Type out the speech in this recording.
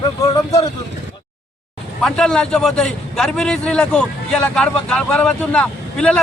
మేము కోరడం జరుగుతుంది. పంటలు నష్టపోతాయి. గర్భిణీ స్త్రీలకు ఇలా గర్భవతి ఉన్న పిల్లల.